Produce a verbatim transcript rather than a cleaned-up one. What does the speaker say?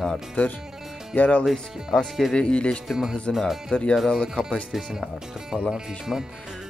Arttır. Yaralı askeri iyileştirme hızını arttır. Yaralı kapasitesini arttır falan fişman.